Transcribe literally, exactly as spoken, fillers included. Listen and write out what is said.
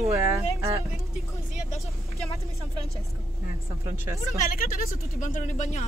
Eh. Sono venuti così, adesso chiamatemi San Francesco. Eh, San Francesco. Uno mi ha legato adesso tutti i pantaloni bagnati.